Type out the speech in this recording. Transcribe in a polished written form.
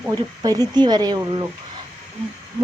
ഒരു പരിധി വരെയേ ഉള്ളൂ.